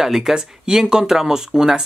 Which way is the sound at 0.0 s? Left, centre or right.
Centre.